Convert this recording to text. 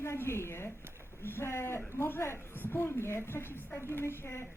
Nadzieję, że może wspólnie przeciwstawimy się.